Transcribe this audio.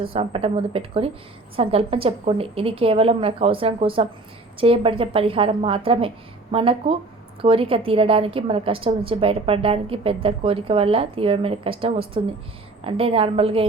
స్వామి పటం ముందు పెట్టుకొని సంకల్పం చెప్పుకోండి. ఇది కేవలం మనకు అవసరం కోసం చేయబడిన పరిహారం మాత్రమే. మనకు కోరిక తీరడానికి, మన కష్టం నుంచి బయటపడడానికి. పెద్ద కోరిక వల్ల తీవ్రమైన కష్టం వస్తుంది. అంటే నార్మల్గా.